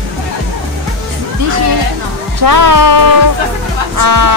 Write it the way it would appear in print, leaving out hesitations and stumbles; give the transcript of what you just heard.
Dici ciao!